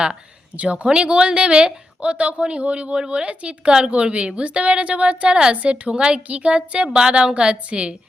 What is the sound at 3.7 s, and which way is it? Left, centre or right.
A woman's voice, centre.